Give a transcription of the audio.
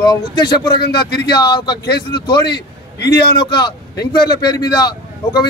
ఉద్దేశపూర్వకంగా తిరిగి ఆ ఒక కేసును తోడి ఈడీ అని ఒక ఎంక్వైరీల పేరు మీద ఒక.